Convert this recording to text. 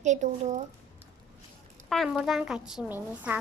De dolu. Ben buradan kaçayım en iyisi.